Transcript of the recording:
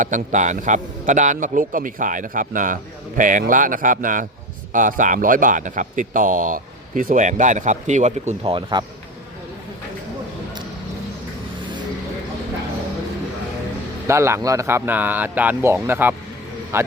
ต่างๆนะครับ กระดานมักลุกก็มีขายนะครับนะแผงละนะครับนะ300 บาทนะครับ ติดต่อพี่แสวงได้นะครับ ที่วัดพิกุลทองนะครับ ด้านหลังเรานะครับนะอาจารย์หว่องนะครับ อา